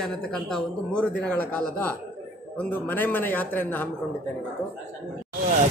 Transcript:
ಅನ್ನತಕ್ಕಂಥ ಒಂದು 3 ದಿನಗಳ ಕಾಲದ ಒಂದು ಮನೆ ಮನೆ ಯಾತ್ರೆಯನ್ನು ಹಮ್ಮಿಕೊಂಡಿದ್ದೇನೆ ಇವತ್ತು.